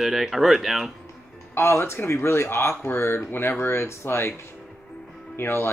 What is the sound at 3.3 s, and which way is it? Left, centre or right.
Speech, left.